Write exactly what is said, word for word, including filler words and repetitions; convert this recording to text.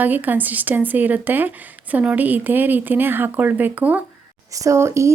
Consistency ಇರುತ್ತೆ. So ನೋಡಿ, ಇದೇ ರೀತಿಯೇ ಹಾಕ್ಕೊಳ್ಬೇಕು. ಸೊ ಈ.